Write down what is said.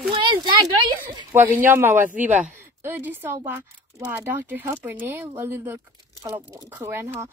Who is that girl? ပှၤကညီမၤပှၤသံဘၣ်. ဒ်သိးပှၤ doctor helper န့ၣ် ဝဲလၢ Karen ဟီ.